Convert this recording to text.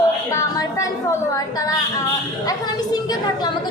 বা আমার fan follower তারা, এখন আমি সিঙ্গেল থাকলে আমাকে।